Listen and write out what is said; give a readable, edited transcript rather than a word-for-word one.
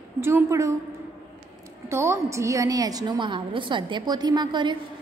ઝૂંપડું. તો જી અને એચનો મહાવરો સ્વાધ્યાય પોથીમાં કર્યો.